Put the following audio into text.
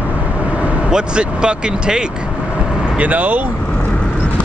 What's it fucking take? You know?